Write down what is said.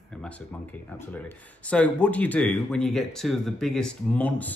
A massive monkey, absolutely. So what do you do when you get two of the biggest monsters?